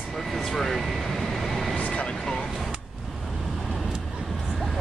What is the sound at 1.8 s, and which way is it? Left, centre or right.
Vehicle, left.